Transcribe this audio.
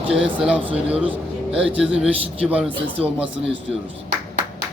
Ülkeye selam söylüyoruz. Herkesin Reşit Kibar'ın sesi olmasını istiyoruz.